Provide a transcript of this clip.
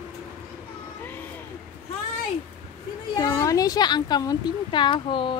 Hi! Sino yan? So, mo ni siya ang kamunting kahoy.